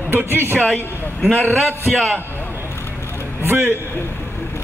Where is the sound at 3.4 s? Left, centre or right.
Right.